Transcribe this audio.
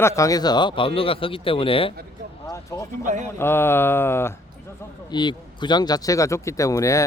워낙 강해서 바운드가 크기 때문에 이 구장 자체가 좁기 때문에.